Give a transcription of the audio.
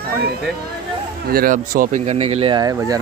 इधर अब शॉपिंग करने के लिए आए बाजार।